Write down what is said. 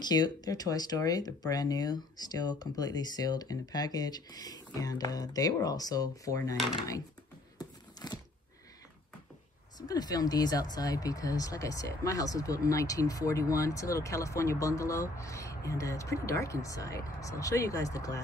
Cute. They're Toy Story. They're brand new, still completely sealed in the package. And they were also $4.99. So I'm gonna film these outside because, like I said, my house was built in 1941. It's a little California bungalow, and it's pretty dark inside. So I'll show you guys the glass.